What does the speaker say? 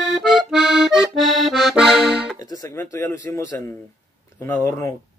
Este segmento ya lo hicimos en un adorno.